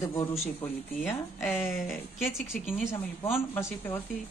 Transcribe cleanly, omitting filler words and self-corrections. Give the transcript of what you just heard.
Δεν μπορούσε η πολιτεία και έτσι ξεκινήσαμε λοιπόν, μας είπε ότι